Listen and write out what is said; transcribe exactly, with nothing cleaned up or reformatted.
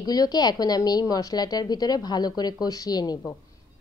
এগুলোকে এখন আমি এই মশলাটার ভিতরে ভালো করে কষিয়ে নিব।